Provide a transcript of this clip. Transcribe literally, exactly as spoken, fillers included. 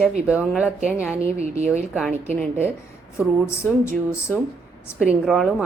വിഭവങ്ങളൊക്കെ ഞാൻ ഈ വീഡിയോയിൽ കാണിക്കുന്നുണ്ട്. ഫ്രൂട്ട്സും ജ്യൂസും സ്പ്രിംഗ് റോളും.